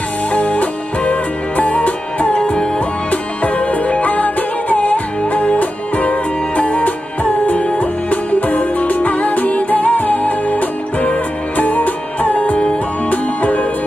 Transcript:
I'll be there. I'll be there.